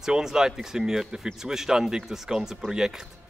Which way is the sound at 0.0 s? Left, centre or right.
Centre.